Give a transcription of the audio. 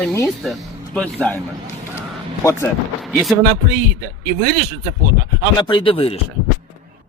Місце хтось займе. Оце. Якщо вона приїде і виріже це фото, а вона прийде, виріже.